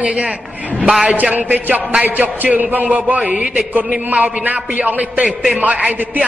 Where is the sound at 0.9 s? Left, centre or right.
Centre.